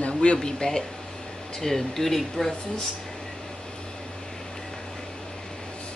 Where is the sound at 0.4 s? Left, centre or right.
Left.